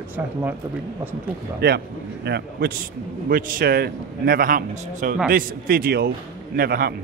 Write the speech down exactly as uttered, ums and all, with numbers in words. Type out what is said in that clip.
Satellite that we mustn't talk about. Yeah, yeah, which which uh, never happened. So No. this video never happened.